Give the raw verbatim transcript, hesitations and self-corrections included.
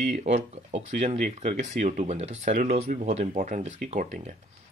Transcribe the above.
और oxygen react करके सी O two बन जाता है। तो सेलुलोज भी बहुत इंपॉर्टेंट इसकी कोटिंग है।